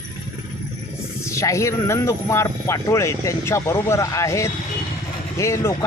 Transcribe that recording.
शाहीर नंदकुमार पाटोळे त्यांच्याबरोबर आहेत. हे लोक.